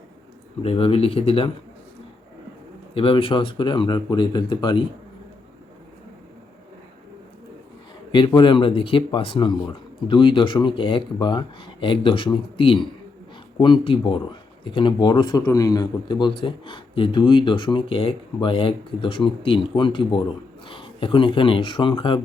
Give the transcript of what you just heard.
আমরা এভাবে লিখে দিলাম। এভাবে সহজ করে আমরা করে ফেলতে পারি। এরপরে আমরা দেখি 5 নম্বর, 2.1 বা 1.3 কোনটি বড়? এখানে বড় ছোট নির্ণয় করতে বলছে যে 2.1 বা 1.3 কোনটি বড়। এখন এখানে সংখ্যা।